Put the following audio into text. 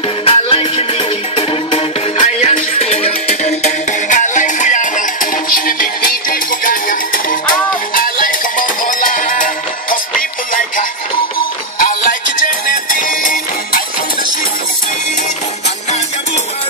I like Nicki. I am she's I like Rihanna. She dey make me take go gaga. I like Omotola, 'cause people like her. I like Genevieve. I think that she's sweet. And Nadia.